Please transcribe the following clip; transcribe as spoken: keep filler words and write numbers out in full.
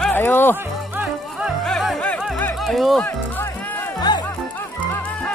Ayo. Ayo.